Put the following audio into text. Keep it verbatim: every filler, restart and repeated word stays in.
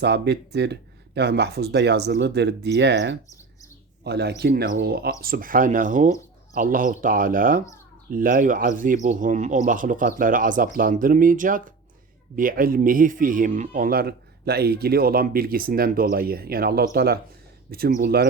Sabittir, levh-i mahfuzda yazılıdır diye. Velakinnehu subhanehu Allahu Teala la yuazzibuhum, o mahlukatları azaplandırmayacak, bi ilmihi fihim, onlarla ilgili olan bilgisinden dolayı. Yani Allahu Teala bütün bunları